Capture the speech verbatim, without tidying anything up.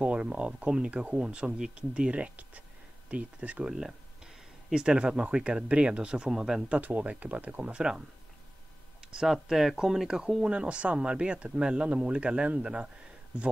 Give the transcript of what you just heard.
Form av kommunikation som gick direkt dit det skulle. Istället för att man skickar ett brev då så får man vänta två veckor på att det kommer fram. Så att eh, kommunikationen och samarbetet mellan de olika länderna.